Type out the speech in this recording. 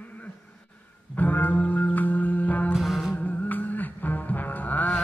Good.